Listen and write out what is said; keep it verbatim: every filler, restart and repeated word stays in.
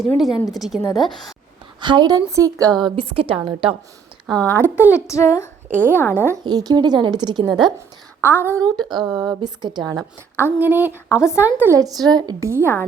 അതിനുവേണ്ടി ഞാൻ എടുത്തിരിക്കുന്നത് hide and seek ബിസ്ക്കറ്റാണ് കേട്ടോ. അടുത്ത ലെറ്റർ എ ആണ്. എക്ക് വേണ്ടി ഞാൻ എടുത്തിരിക്കുന്നത് ആരോറൂട്ട് ബിസ്ക്കറ്റാണ്. അങ്ങനെ അവസാനത്തെ ലെറ്റർ ഡി ആണ്.